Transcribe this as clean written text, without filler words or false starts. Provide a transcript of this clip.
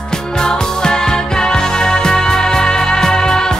Nowhere girl.